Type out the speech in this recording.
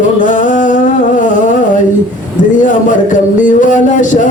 নাই, যিনি আমার কামলিওয়ালা।